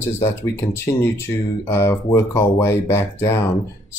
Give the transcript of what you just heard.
Is that we continue to work our way back down.